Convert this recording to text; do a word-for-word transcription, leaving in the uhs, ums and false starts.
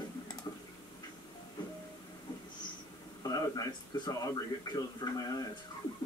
Well, that was nice. Just saw Aubrey get killed in front of my eyes.